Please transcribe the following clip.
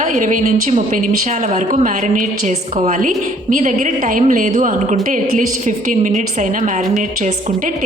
20 నుంచి 30 నిమిషాల వరకు మ్యారినేట్ చేసుకోవాలి. మీ దగ్గర టైం లేదు అనుకుంటే at least 15 minutes అయినా మ్యారినేట్ చేసుకుంటే.